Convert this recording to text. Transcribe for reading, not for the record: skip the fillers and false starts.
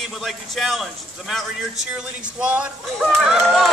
Would like to challenge the Mount Rainier cheerleading squad.